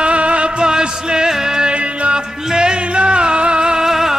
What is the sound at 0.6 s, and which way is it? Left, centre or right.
Music, right.